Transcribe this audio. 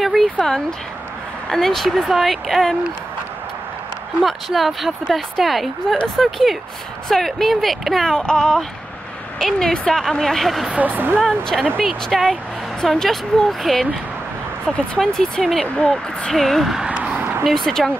A refund. And then she was like, much love, have the best day. I was like, that's so cute. So me and Vic now are in Noosa and we are headed for some lunch and a beach day. So I'm just walking, it's like a 22-minute walk to Noosa Junction.